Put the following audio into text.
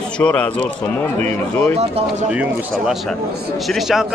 4000 сомон, дуюм зой, дуюм гусалаша. Шириш чанд?